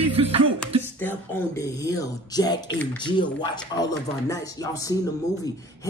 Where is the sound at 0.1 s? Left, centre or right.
Centre.